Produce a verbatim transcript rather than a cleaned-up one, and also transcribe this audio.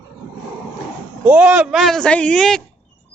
โอ้ยมาใส่อีก